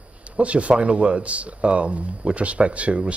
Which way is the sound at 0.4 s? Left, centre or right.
Right.